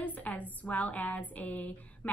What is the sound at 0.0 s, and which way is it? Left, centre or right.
A woman's voice, centre.